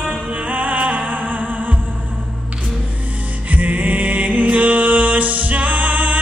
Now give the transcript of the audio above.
Hang a